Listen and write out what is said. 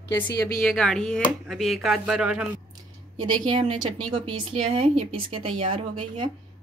कैसी अभी ये गाढ़ी है। अभी एक आध बार और हम, ये देखिए हमने चटनी को पीस लिया है, ये पीस के तैयार हो गई है।